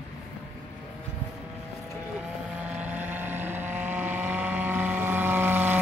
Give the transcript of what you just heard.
(no speech)